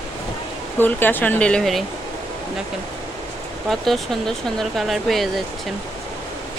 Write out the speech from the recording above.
Full cash on delivery. দেখেন কত সুন্দর সুন্দর কালার পেয়ে যাচ্ছেন।